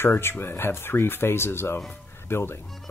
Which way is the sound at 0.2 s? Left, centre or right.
Left.